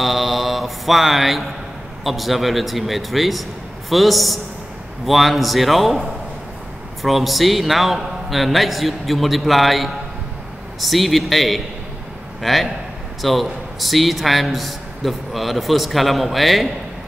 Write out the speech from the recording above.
Find observability matrix. First 1 0 from C. Now next you multiply C with A, right? So C times the first column of A.